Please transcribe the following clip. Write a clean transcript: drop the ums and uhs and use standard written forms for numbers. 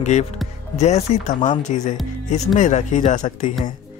Gift जैसी तमाम चीज़ें इसमें रखी जा सकती हैं।